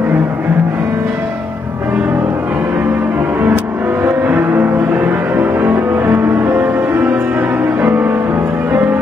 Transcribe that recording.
(no speech)